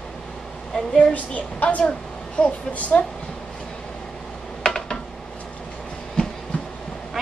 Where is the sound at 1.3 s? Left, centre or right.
Left.